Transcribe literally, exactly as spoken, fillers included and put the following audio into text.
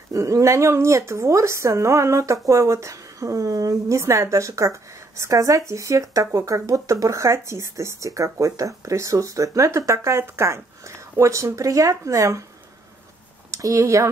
На нем нет ворса, но оно такое вот, не знаю даже как сказать, эффект такой, как будто бархатистости какой-то присутствует. Но это такая ткань. Очень приятная. И я вам